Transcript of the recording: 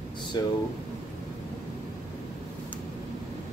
So.